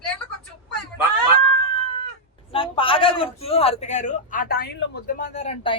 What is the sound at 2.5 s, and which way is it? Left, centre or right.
A man's voice, centre.